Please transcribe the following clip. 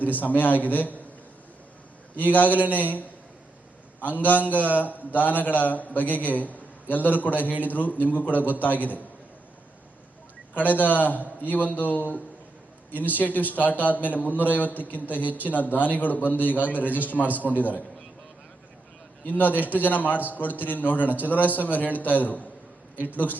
ಸಮಯ ಆಗಿದೆ. ಈಗಾಗಲೇ ಅಂಗಾಂಗ ದಾನಗಳ ಬಗೆಗೆ ಎಲ್ಲರೂ ಕೂಡ ಹೇಳಿದರು, ನಿಮಗೂ ಕೂಡ ಗೊತ್ತಾಗಿದೆ. ಕಳೆದ ಈ ಒಂದು ಇನಿಷಿಯೇಟಿವ್ ಸ್ಟಾರ್ಟ್ ಆದಮೇಲೆ 350ಕ್ಕಿಂತ ಹೆಚ್ಚಿನ ದಾನಿಗಳು ಬಂದು ಈಗಾಗಲೇ ರಿಜಿಸ್ಟರ್ ಮಾಡಿಸ್ಕೊಂಡಿದ್ದಾರೆ. ಇನ್ನು ಅದೆಷ್ಟು ಜನ ಮಾಡಿಸ್ಕೊಡ್ತೀರಿ ನೋಡೋಣ. ಚಲುವರಾಯಸ್ವಾಮಿ ಅವ್ರು ಹೇಳ್ತಾ ಇದ್ರು, it looks.